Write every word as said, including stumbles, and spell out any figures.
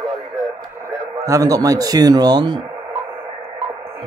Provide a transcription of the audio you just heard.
I haven't got my tuner on.